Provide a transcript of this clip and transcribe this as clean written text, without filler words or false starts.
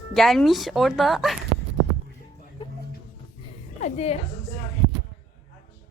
Gelmiş orada. Hadi.